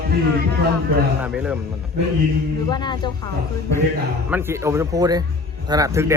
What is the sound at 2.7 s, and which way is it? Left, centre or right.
Speech, centre.